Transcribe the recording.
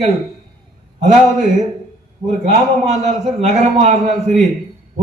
அதாவது ஒரு கிராமமாக இருந்தாலும் சரி, நகரமாக இருந்தாலும் சரி.